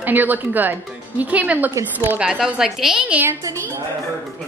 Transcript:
And you're looking good. You came in looking swole, guys. I was like, dang, Anthony.